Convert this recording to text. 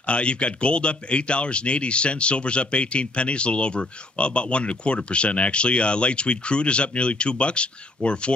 You've got gold up $8.80. Silver's up 18 pennies, a little over about 1.25% actually. Light sweet crude is up nearly $2 or 4.